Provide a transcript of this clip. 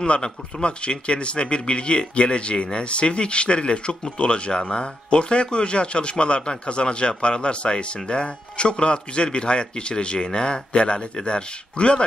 Durumlardan kurtulmak için kendisine bir bilgi geleceğine, sevdiği kişiler ile çok mutlu olacağına, ortaya koyacağı çalışmalardan kazanacağı paralar sayesinde çok rahat güzel bir hayat geçireceğine delalet eder. Rüyada